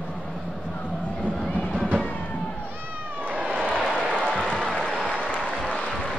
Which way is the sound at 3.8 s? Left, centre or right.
Centre.